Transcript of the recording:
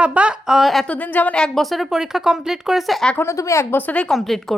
ভাববা এতদিন যেমন এক বছরের পরীক্ষা কমপ্লিট করেছে, এখনও তুমি এক বছরেই কমপ্লিট করবে।